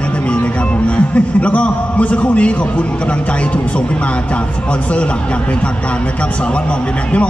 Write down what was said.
จะมีนะครับผมนะ แล้วก็เมื่อสักครู่นี้ขอบคุณกำลังใจถูกส่งขึ้นมาจากสปอนเซอร์หลักอย่างเป็นทางการนะครับสารวัตรมองดีแม็กพี่มอง